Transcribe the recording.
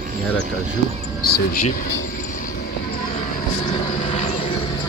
Em Aracaju, Sergipe.